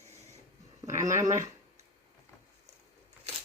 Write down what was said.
มามามา